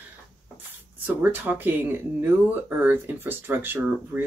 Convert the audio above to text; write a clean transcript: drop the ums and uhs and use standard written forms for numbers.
So we're talking new earth infrastructure,